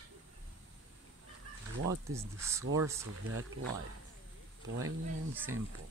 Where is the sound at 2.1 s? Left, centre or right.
Centre.